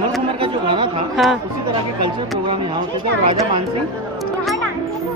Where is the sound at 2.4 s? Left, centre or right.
Centre.